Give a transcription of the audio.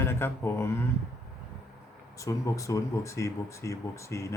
นะครับผม0บวก0บวก4บวก4บวก4นะ